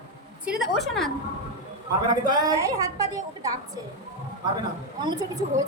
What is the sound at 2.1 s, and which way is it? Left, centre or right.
A woman's voice, centre.